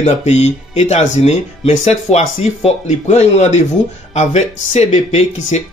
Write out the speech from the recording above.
Nan peyi Etazini, men sèt fwa si fòk li pran yon randevou avèk CBP ki se.